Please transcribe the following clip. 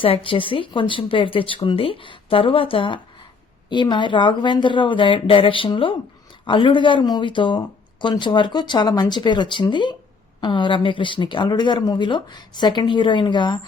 Act చేసి కొంచెం పేరు తెచ్చుకుంది. తరువాత ఈమె రాఘవేంద్రరావు డైరెక్షన్లో అల్లుడు గారు మూవీతో కొంచెం వరకు చాలా మంచి పేరు వచ్చింది రమ్యకృష్ణకి. అల్లుడు గారు మూవీలో సెకండ్ హీరోయిన్గా.